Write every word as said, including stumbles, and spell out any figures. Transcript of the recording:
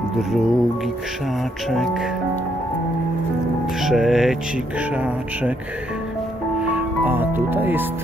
Drugi krzaczek, trzeci krzaczek, a tutaj jest.